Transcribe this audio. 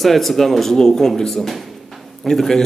Касается данного жилого комплекса, это, конечно,